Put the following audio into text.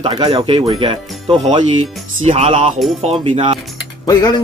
大家有機會嘅都可以試下啦，好方便啊！我而家拎。